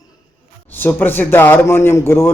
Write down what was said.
సుప్రసిద్ధ హార్మోనియం గురువులు.